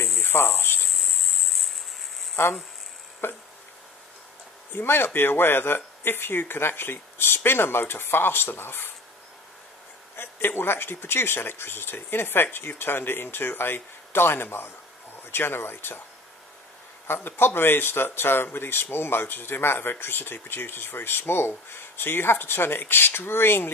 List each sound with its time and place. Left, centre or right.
0.2 s cricket: left
0.8 s cricket: centre
3.2 s speech: left
4.7 s speech: left
10.1 s speech: left
17.1 s speech: left